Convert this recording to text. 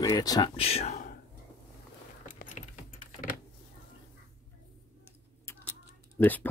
Reattach this